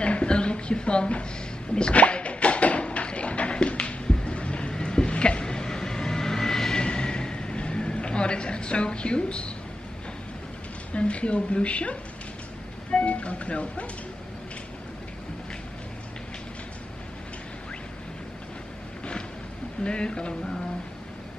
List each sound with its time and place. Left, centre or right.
0.0 s a sound: left
10.9 s speech: left
19.8 s speech: left